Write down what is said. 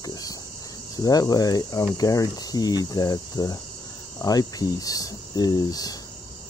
So that way I'm guaranteed that the eyepiece is